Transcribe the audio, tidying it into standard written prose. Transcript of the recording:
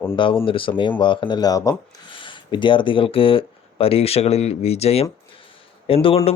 ഉണ്ടാകുന്നൊരു സമയം, വാഹന ലാഭം, വിദ്യാർത്ഥികൾക്ക് പരീക്ഷകളിൽ വിജയം, എന്തുകൊണ്ടും.